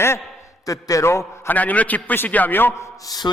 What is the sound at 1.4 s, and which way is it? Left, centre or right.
A man's voice, left.